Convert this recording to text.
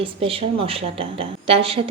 Special মশলাটা। তার সাথে।